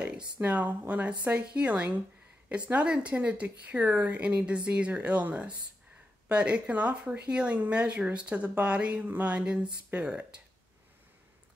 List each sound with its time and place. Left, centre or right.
0.0 s speech: centre